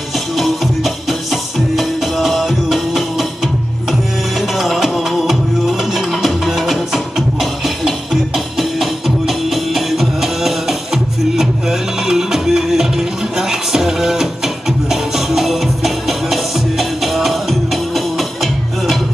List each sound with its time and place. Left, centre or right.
0.4 s music: centre
4.4 s music: centre